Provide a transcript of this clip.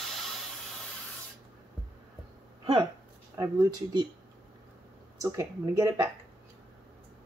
Huh, I blew too deep. It's okay, I'm gonna get it back.